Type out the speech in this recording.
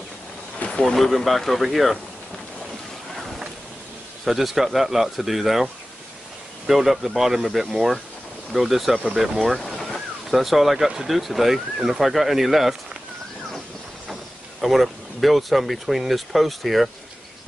before moving back over here. So I just got that lot to do now. Build up the bottom a bit more, build this up a bit more. So that's all I got to do today, and if I got any left, I want to build some between this post here.